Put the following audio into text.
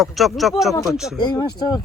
চক চক চক করছে। এই মাছটা।